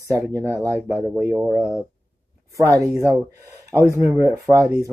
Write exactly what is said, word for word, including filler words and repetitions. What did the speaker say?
Saturday Night Live, by the way, or uh, Fridays. I, I always remember at Fridays.